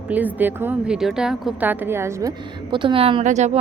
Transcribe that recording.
Please দেখো, ভিডিওটা খুব তাড়াতাড়ি আসবে। প্রথমে আমরা যাব।